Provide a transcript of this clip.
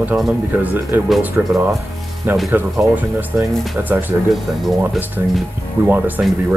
On them because it will strip it off. Now, because we're polishing this thing, that's actually a good thing. We want this thing to be